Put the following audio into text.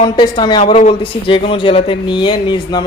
Contest আমি আবারও বলতেছি, যে কোনো জেলাতে নিয়ে নিজ নামে।